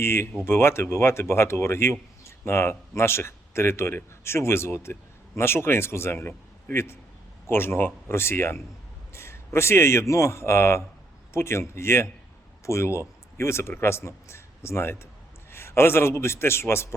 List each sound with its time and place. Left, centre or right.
0.0 s a man's voice: left